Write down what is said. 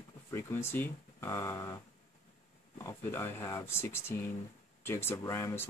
frequency. Off it I have 16 gigs of RAM as